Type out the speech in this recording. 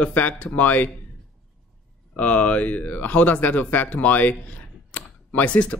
Affect my system?